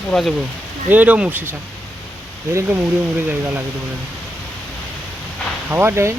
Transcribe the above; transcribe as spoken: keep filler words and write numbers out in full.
পৰা যাব। এইটো মূৰ্চি চা, এনেকৈ মূৰে মূৰে জায়গা লাগে দিব লাগে। হাৱা দেয়।